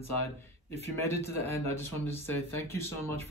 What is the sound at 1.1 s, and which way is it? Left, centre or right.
Speech, centre.